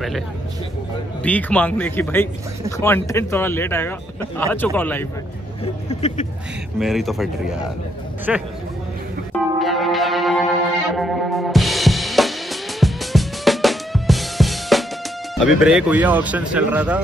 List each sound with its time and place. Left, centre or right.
1.2 s speech: centre
5.9 s a sound: left
6.8 s speech: centre
9.6 s music: centre
15.3 s speech: centre